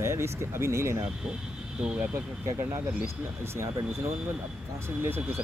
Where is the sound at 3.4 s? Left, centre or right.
Right.